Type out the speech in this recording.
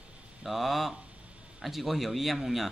Đó, anh chị có hiểu ý em không nhỉ?